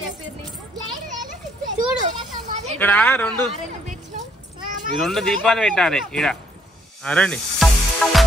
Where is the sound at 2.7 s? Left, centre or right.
Centre.